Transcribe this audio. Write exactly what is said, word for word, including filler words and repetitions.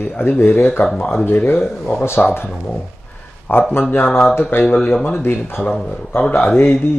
అది వేరే కర్మ, అది వేరే ఒక సాధనము. ఆత్మజ్ఞానాత్ కైవల్యం అని దీని ఫలం వేరు. కాబట్టి అదే ఇది.